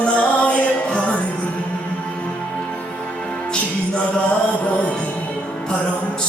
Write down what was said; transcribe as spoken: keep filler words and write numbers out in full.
나의 바람은 지나가버린 바람.